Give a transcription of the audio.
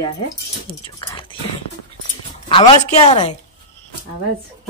है। आवाज क्या आ रहा है? आवाज।